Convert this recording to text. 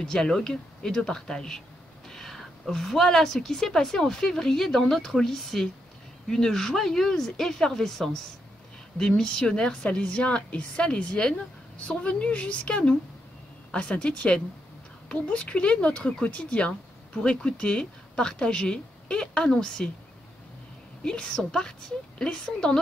Dialogue et de partage. Voilà ce qui s'est passé en février dans notre lycée. Une joyeuse effervescence. Des missionnaires salésiens et salésiennes sont venus jusqu'à nous, à Saint-Étienne, pour bousculer notre quotidien, pour écouter, partager et annoncer. Ils sont partis, laissant dans